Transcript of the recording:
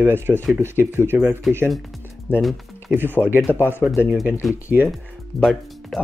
As trustee to skip future verification. Then if you forget the password, then you can click here, but